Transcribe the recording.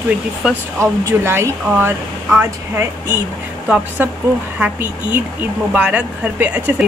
21 of July और आज है ईद, तो आप सबको हैप्पी ईद, ईद मुबारक। घर पे अच्छे से।